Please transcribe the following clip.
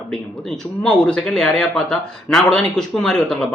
அப்படிங்கும்போது நீ சும்மா ஒரு செகண்ட்ல யாரையா பார்த்தா, நான் கூட தான் நீ குஷ்பு மாதிரி ஒருத்தவங்களை.